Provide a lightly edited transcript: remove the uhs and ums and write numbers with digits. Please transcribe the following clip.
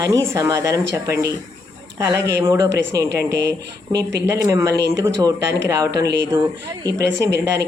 అని సమాధానం చెప్పండి. అలాగే మూడో ప్రశ్న ఏంటంటే, మీ పిల్లలు మిమ్మల్ని ఎందుకు చూడటానికి రావటం లేదు? ఈ ప్రశ్న వినడానికి.